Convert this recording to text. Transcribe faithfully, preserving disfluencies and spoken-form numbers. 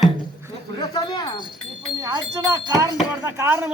சாமி. இப்போ நீ அர்ச்சனா காரணத்தோட தான் காரணம்.